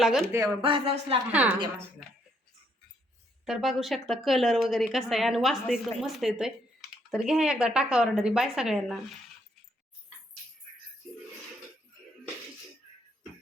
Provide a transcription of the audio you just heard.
लागल. ते भाजावंच लागणार उद्या मसाला. तर बघू शकता कलर वगैरे कसा आहे आणि वास तर एकदम मस्त येतोय. तर घ्या एकदा, टाका ऑर्डरी. बाय सगळ्यांना.